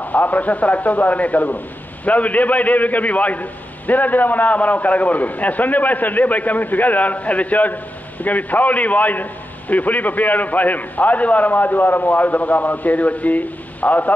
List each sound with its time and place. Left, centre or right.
0.0 s a man's voice: left